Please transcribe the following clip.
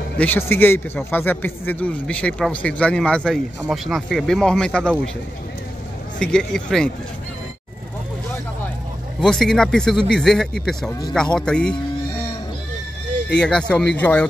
Deixa eu seguir aí, pessoal. Fazer a pesquisa dos bichos aí pra vocês, dos animais aí. A mostra na feira bem movimentada hoje. Seguir em frente. Vou seguir na pesquisa do bezerro aí, pessoal. Dos garrotas aí. E agradecer ao amigo Joel.